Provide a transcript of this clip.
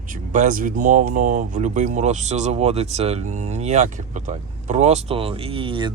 Безвідмовно, в будь-який мороз все заводиться, ніяких питань. Просто і.